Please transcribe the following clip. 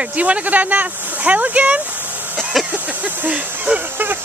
Do you want to go down that hill again?